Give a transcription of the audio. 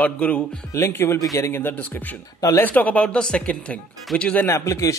Guru. Link you will be getting in the description. Now let's talk about the second thing, which is an application.